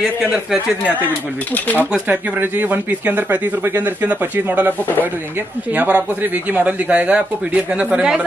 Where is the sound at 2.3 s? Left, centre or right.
Right.